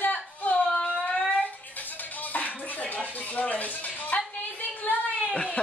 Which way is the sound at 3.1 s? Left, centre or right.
Left.